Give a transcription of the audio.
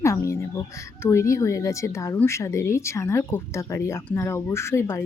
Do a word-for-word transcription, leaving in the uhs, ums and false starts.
নামিয়ে নেব। তৈরি হয়ে গেছে দারুণ স্বাদের এই ছানার কোপ্তাকারি। আপনারা অবশ্যই বাড়ি।